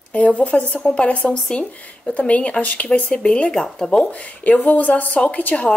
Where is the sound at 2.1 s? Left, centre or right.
Left.